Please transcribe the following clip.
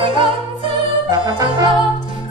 Die ganze Winternacht.